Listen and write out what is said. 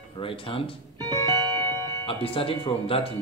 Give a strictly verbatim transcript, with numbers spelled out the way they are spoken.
Right hand. I'll be starting from that.